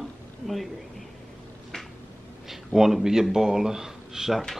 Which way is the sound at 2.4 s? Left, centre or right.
Centre.